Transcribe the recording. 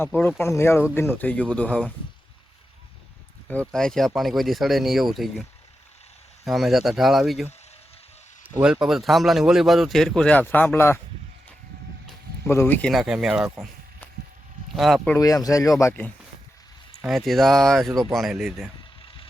આ પડું પણ મેળ વગરનું થઈ ગયું બધું. હવે હવે ત્યાંથી આ પાણી કોઈ દી સડે નહીં એવું થઈ ગયું. અમે જતા ઢાળ આવી ગયો. ઓલ પર બધું થાંભલાની ઓલી બાજુથી હિરખું છે. આ થાંભલા બધું વીખી નાખે મેળ આખો. હા, પડવું એમ છે. લ્યો, બાકી અહીંથી જાય તો પાણી લીધે.